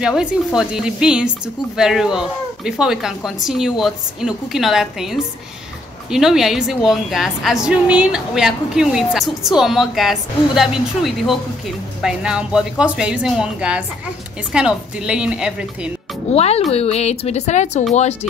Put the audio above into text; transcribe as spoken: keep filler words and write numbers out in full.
We are waiting for the, the beans to cook very well before we can continue what you know cooking other things. You know, we are using one gas. Assuming we are cooking with two, two or more gas, we would have been through with the whole cooking by now, but because we are using one gas, it's kind of delaying everything. While we wait, we decided to wash the